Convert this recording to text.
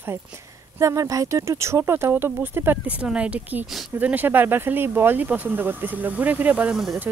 হয়। তো আমার ভাই তো একটু ছোটো, তা ও তো বুঝতে পারতেছিল না এটা কি, ওই জন্য সে বারবার খালি বলই পছন্দ করতেছিল, ঘুরে ফিরে বলের মধ্যে যাচ্ছে।